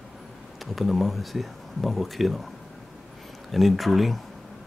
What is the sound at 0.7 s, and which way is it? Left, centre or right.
Speech, centre.